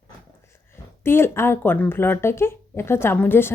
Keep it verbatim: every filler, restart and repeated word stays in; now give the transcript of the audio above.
তেল আর কর্নফ্লাওয়ারটাকে একটা চামচের।